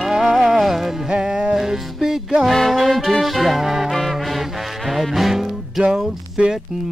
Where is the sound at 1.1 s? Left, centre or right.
Centre.